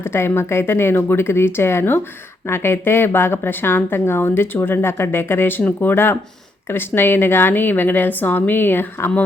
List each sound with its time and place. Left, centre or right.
0.0 s a woman's voice: left